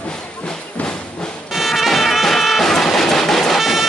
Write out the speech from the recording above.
(no speech)